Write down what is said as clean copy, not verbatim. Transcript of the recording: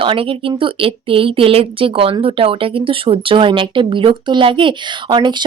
অনেকের কিন্তু এই তেলের যে গন্ধটা ওটা কিন্তু সহ্য হয় না, একটা বিরক্ত লাগে অনেক।